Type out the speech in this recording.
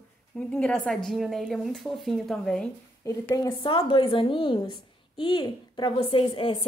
Muito engraçadinho, né? Ele é muito fofinho também. Ele tem só 2 aninhos. E para vocês se